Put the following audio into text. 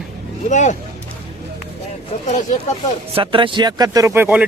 1771. 1771 रुपये क्वालिटी.